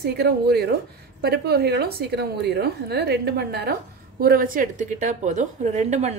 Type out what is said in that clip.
சீக்கிரம் ஊறிடும், பருப்பு வகைகளும் சீக்கிரம் ஊறிடும். அதனால் 2 மணி நேரம் ஊற வச்சு எடுத்துக்கிட்டால் போதும். ஒரு 2 மணி